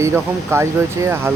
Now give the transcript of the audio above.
এইরকম কাজ রয়েছে।